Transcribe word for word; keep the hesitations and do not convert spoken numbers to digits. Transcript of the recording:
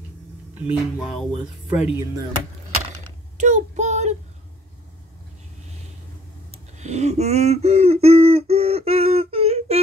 Meanwhile, with Freddy and them. Two.